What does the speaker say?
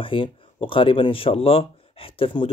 وقريبا إن شاء الله حتى في مدن.